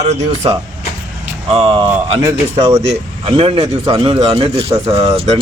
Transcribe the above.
6 ದಿವಸ ಅನಿರ್ದಿಷ್ಟಾವಧಿ, 12ನೇ ದಿವಸ ಅನಿರ್ದಿಷ್ಟ ಧರಣಿ.